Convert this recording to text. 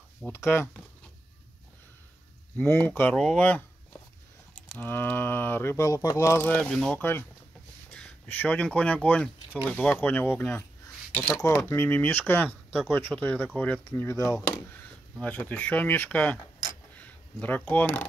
Утка. Му, корова. Рыба лупоглазая, бинокль. Еще один конь-огонь. Целых два коня огня. Вот такой вот мимимишка. Такой, что-то я такого редко не видал. Значит, еще мишка. Дракон.